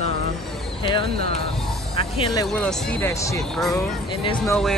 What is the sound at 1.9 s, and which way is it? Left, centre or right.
Speech, centre.